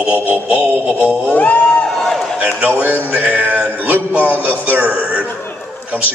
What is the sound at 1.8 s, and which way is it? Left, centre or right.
Speech, centre.